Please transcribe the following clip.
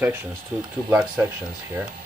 Sections, two black sections here.